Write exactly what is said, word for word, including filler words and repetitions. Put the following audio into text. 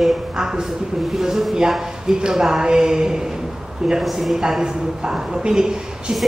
Ha questo tipo di filosofia di trovare qui la possibilità di svilupparlo. Quindi ci